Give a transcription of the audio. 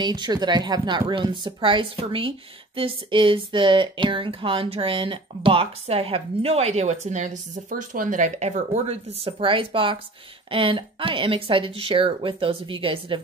Made sure that I have not ruined the surprise for me. This is the Erin Condren box. I have no idea what's in there. This is the first one that I've ever ordered, the surprise box, and I am excited to share it with those of you guys that have